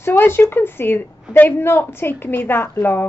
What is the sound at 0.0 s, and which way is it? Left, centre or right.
A woman's voice, left.